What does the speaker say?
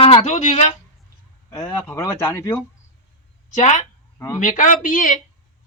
હા, શું થયું છે? એ ફફડામાં ચા નહીં પીવો? ચા? હા. મેકા પીએ.